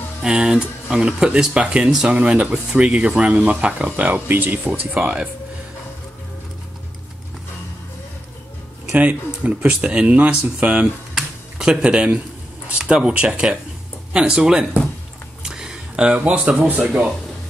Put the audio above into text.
And I'm going to put this back in, so I'm going to end up with 3 gig of RAM in my Packard Bell BG45. Okay, I'm going to push that in nice and firm, clip it in, just double check it, and it's all in. Whilst I've also got